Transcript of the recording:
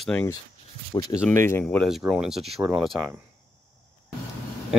Things, which is amazing what has grown in such a short amount of time.